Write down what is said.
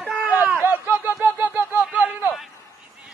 Go, go, go, go, go, go, go, go, Lino.